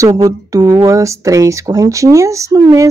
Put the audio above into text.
Subo 2, 3 correntinhas, no